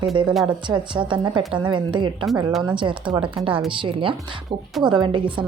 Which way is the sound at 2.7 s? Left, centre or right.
Centre.